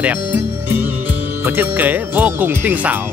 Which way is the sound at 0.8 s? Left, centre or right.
Centre.